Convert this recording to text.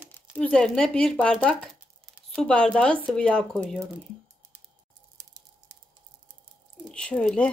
Üzerine bir bardak su bardağı sıvı yağ koyuyorum. Şöyle.